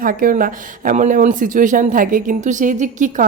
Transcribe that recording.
থাকেও না, এমন এমন সিচুয়েশান থাকে। কিন্তু সে যে কী।